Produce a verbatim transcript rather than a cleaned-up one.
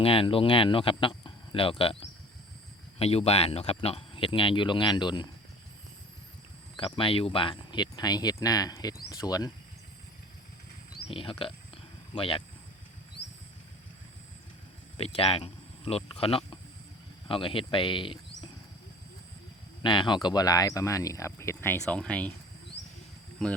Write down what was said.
งานโรงงานเนาะครับเนาะแล้วก็ มาอยู่บ้านเนาะครับเนาะเฮ็ดงานอยู่โรงงานดน กลับมาอยู่บ้านเฮ็ดไร่เฮ็ดนาเฮ็ดสวน นี่เขาก็ บ่อยาก ไปจ้างรถเขาเนาะ เขาก็เฮ็ดไป หน้าเขาก็บ่หลายประมาณนี้ครับเฮ็ดไร่สองไร่ มือ